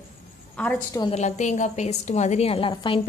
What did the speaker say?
அரைச்சிட்டு வந்துடலாம். தேங்காய் பேஸ்ட் மாதிரி நல்லா ஃபைன்.